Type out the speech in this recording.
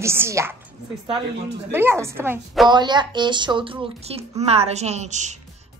Viciado. Você está linda. Obrigada, você também. Olha este outro look mara, gente.